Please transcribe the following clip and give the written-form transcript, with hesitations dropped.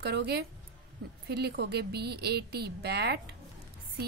करोगे, फिर लिखोगे BAT bat,